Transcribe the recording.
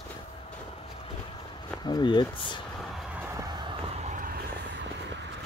Aber jetzt.